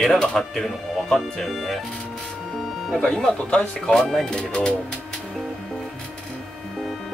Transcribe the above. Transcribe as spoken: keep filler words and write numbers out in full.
エラが張ってるのが分かっちゃうよね。なんか今と大して変わんないんだけど。